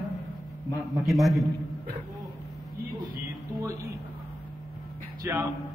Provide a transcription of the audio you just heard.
Makin maju. 一体多翼加。